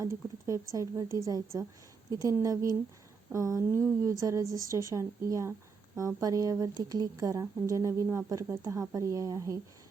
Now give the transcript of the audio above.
अधिकृत वेबसाईटवरती जायचं. तिथे नवीन new user registration या पर्यायावरती क्लिक करा, म्हणजे नवीन वापरकर्ता हा पर्याय आहे.